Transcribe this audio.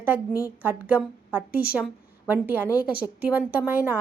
శతఘ్ని, ఖడ్గం, పట్టిషం వంటి అనేక శక్తివంతమైన.